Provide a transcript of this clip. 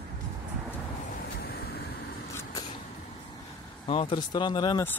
Так. А от ресторан Ренес.